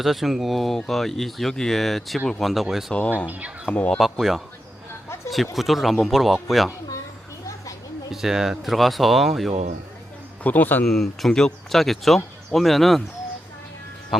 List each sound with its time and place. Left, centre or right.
0.0 s speech: centre
3.7 s a man's voice: left
3.9 s speech: centre
5.5 s speech: centre
8.1 s speech: centre
10.4 s a man's voice: left
10.8 s speech: centre
14.1 s speech: centre